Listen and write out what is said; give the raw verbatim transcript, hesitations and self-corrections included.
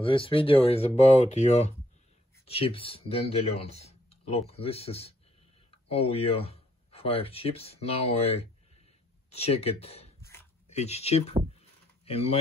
This video is about your chips, dandelions. Look, this is all your five chips. Now I check it each chip and